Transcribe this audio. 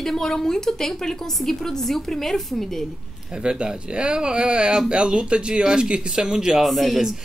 Demorou muito tempo pra ele conseguir produzir o primeiro filme dele. É verdade. É a luta de. Eu acho que isso é mundial, né, Joyce?